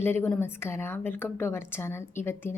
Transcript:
ಎಲ್ಲರಿಗೂ ನಮಸ್ಕಾರ. Welcome to our channel. ಇವತ್ತಿನ